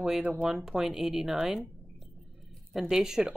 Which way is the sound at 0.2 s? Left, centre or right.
Right.